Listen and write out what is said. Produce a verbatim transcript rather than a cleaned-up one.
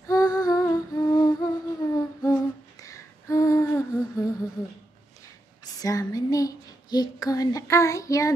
हो हो हो हो हो हो हो। सामने ये कौन आया?